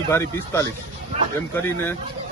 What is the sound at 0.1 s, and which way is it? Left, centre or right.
Speech, centre.